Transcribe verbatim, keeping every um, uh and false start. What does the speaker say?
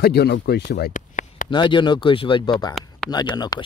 Nagyon okos vagy. Nagyon okos vagy, babám. Nagyon okos.